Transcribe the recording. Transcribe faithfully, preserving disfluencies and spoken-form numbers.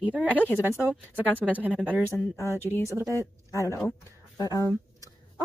Either. I feel like his events though, because I've gotten some events with him have been better than uh, Judy's a little bit. I don't know. But um,